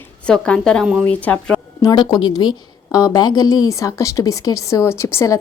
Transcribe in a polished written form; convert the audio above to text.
So Kantara movie chapter ನೋಡೋಕೆ ಹೋಗಿದ್ವಿ. ಬ್ಯಾಗಲ್ಲಿ ಸಾಕಷ್ಟು ಬಿಸ್ಕೆಟ್ಸು, ಚಿಪ್ಸ್ ಎಲ್ಲ.